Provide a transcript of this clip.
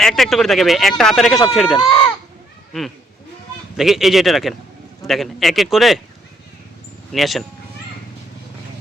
একটা একটা করে দেখাবে, একটা হাতে রেখে সব ছেড়ে দেন। দেখি, এই যে এটা রাখেন, দেখেন এক এক করে নিয়ে আসেন।